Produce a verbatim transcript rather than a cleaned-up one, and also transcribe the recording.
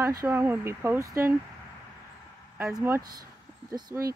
Not sure I'm gonna be posting as much this week.